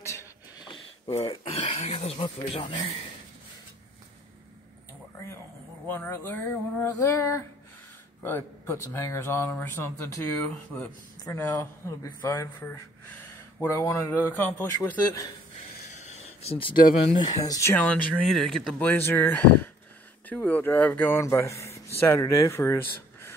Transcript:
But I got those mufflers on there. One right there, one right there. Probably put some hangers on them or something too, but for now it'll be fine for what I wanted to accomplish with it. Since Devin has challenged me to get the Blazer two-wheel drive going by Saturday for his